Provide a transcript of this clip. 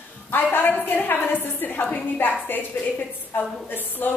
I thought I was going to have an assistant helping me backstage, but if it's a slow